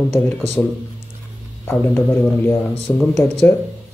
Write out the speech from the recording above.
தவிர்க்க சொல் அப்படின்ற மாதிரி வரும் இல்லையா? சுங்கம் தவிர்த்த.